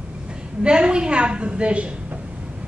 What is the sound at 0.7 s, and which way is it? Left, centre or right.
A woman's voice, right.